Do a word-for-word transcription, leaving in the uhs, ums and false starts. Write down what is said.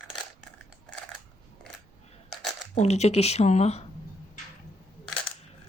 Olacak inşallah.